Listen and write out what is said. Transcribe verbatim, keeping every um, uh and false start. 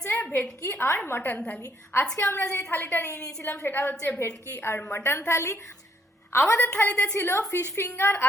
ভেটকি আর মাটন থালি। আজকে আমরা যে থালিটা নিয়ে নিয়েছিলাম সেটা হচ্ছে ভেটকি আর মাটন থালি। আমাদের থালিতে ছিল ফিশ ফিঙ্গার।